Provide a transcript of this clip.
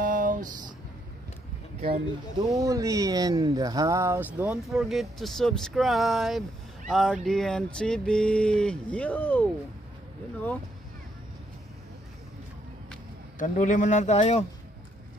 House. Kanduli in the house. Don't forget to subscribe. RDN TV. Yo! You know. Kanduli muna tayo.